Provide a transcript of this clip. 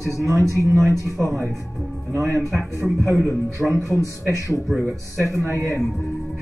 It is 1995, and I am back from Poland, drunk on special brew at 7 a.m.